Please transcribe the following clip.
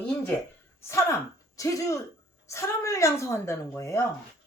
인재, 사람, 제주 사람을 양성한다는 거예요.